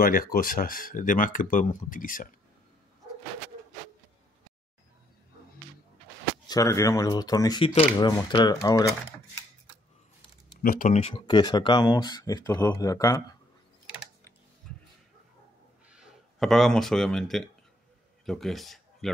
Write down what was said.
Varias cosas de más que podemos utilizar. Ya retiramos los dos tornillitos, les voy a mostrar ahora los tornillos que sacamos, estos dos de acá. Apagamos obviamente lo que es el